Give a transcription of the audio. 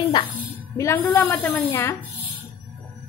Tak? Bilang dulu sama temennya.